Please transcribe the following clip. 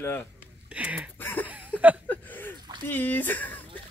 Peace.